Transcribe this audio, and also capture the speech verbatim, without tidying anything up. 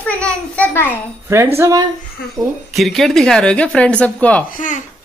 Friend सब आए। Friend सब आए? क्रिकेट दिखा रहे हो क्या फ्रेंड सबको? हाँ।